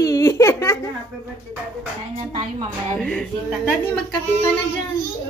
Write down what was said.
Happy birthday, Daddy. Kain na tayo mamaya ng bisita. Daddy, magkape ka na dyan.